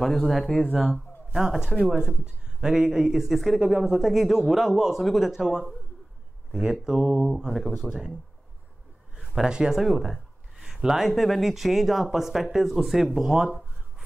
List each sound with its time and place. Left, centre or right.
0.0 s speech: centre
1.6 s speech: centre
7.9 s speech: centre
9.2 s speech: centre